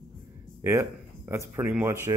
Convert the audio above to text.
Yep, that's pretty much it.